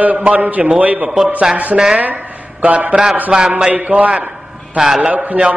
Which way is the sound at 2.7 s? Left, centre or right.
Right.